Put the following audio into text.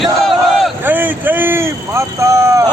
జై జై మాతా.